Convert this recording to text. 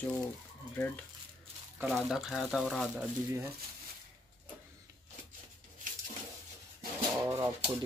जो ब्रेड कल आधा खाया था और आधा अभी भी है। और आपको।